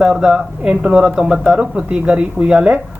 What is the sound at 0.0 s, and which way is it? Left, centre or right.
Speech, centre.